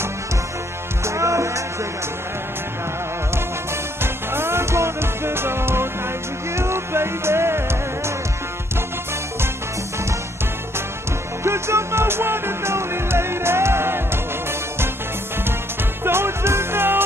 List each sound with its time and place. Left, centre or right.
1.0 s music: right
4.0 s music: right
11.4 s music: right
16.0 s music: right